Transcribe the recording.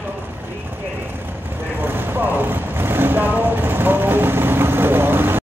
Beginning. They were both 004.